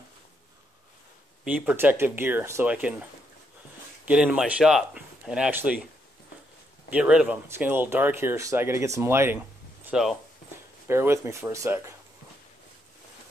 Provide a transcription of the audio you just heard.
Bee protective gear so I can get into my shop and actually get rid of them. It's getting a little dark here, so I got to get some lighting. So bear with me for a sec.